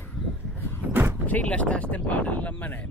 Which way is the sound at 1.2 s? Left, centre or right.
Left.